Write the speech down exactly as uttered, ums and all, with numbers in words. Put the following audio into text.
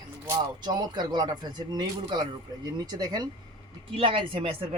Wow, চমৎকার গলাটা friends, এটা নেই ব্লু কালারের উপরে। যে নিচে দেখেন কি লাগাই দিছে ম্যাচের।